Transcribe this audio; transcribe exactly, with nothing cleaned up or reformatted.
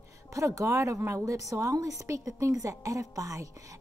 Put a guard over my lips so I only speak the things that edify.